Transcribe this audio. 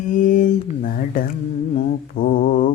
നടന്നു.